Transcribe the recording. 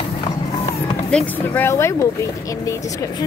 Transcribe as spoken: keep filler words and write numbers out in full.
Links for the railway will be in the description.